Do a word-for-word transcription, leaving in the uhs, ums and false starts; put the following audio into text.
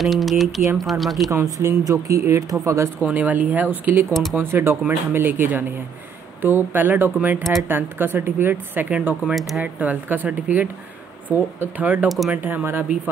जानेंगे कि M pharma की काउंसलिंग जो कि एट्थ ऑफ अगस्त को होने वाली है, उसके लिए कौन कौन से डॉक्यूमेंट हमें लेके जाने हैं। तो पहला डॉक्यूमेंट है टेंथ का certificate, second document है ट्वेल्थ का certificate, four third document है हमारा बी।